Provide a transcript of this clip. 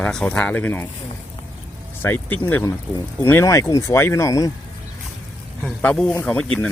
เขาทาเลยพี่น้อง ใสติ้งเลยพุ่นนะกุ้งกุ้งน้อยๆกุ้งฝอยพี่น้องมึง ปลาบูมันเขามากินน่ะ